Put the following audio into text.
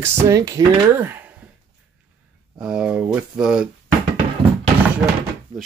Sink here with the